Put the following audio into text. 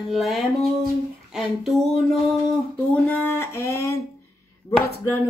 Lemon and tuna and broth.